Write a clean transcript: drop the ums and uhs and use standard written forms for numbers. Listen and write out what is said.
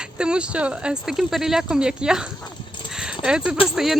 Тому що з таким переляком, як я, це просто є.